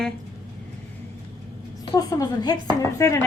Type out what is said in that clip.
Sosumuzun hepsini üzerine.